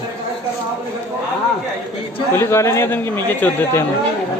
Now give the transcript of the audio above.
Police वाले नहीं तो उनकी मैया चोद देते हैं हम।